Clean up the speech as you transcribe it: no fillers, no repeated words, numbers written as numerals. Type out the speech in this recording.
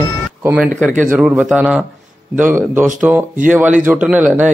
Comment करके ज़रूर बताना। दोस्तों ये वाली जो टनल है ना,